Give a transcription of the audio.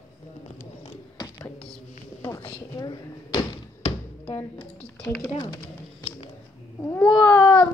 Put this book here. Then just take it out. Whoa!